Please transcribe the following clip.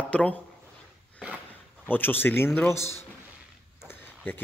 4, 8 cilindros. Y aquí.